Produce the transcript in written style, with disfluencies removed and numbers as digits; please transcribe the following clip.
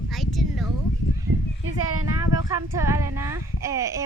I don't know. You say อะไรนะ Welcome to อะไรนะเออ